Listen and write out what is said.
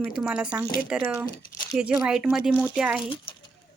मी तुम्हाला सांगते. तर हे जे व्हाईटमध्ये मोती आहे.